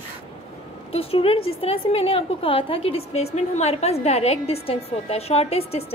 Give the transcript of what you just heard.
तो स्टूडेंट्स, जिस तरह से मैंने आपको कहा था कि डिस्प्लेसमेंट हमारे पास डायरेक्ट डिस्टेंस होता है, शॉर्टेस्ट डिस्टेंस।